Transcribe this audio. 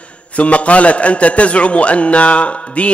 ثم قالت: أنت تزعم أن دين.